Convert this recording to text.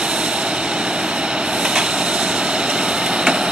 (no speech)